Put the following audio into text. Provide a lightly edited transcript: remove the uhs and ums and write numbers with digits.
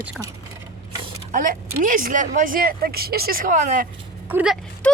Ale nieźle, właśnie tak śmiesznie schowane. Kurde, tu.